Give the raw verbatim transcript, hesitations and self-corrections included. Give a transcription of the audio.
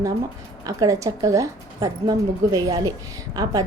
అక్కడ చక్కగా పద్మం ముగ్గు వేయాలి. ఆ పద్మ.